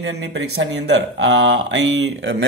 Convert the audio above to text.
ની પરીક્ષાની અંદર અહીં.